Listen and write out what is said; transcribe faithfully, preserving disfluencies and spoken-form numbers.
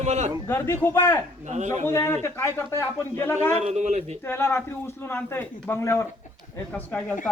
गर्दी खूप आहे, पण जमू द्या ना. ते काय करताय, आपण गेलं का त्याला रात्री उचलून आणतंय बंगल्यावर. हे कस काय गेलता?